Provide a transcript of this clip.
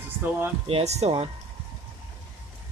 Is it still on? Yeah, it's still on.